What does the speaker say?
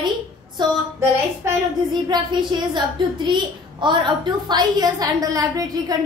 So the lifespan of the zebrafish is up to 3 or up to 5 years under laboratory conditions.